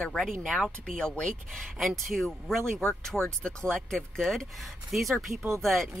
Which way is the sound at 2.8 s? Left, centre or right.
Centre.